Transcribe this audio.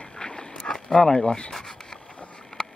All right, lass.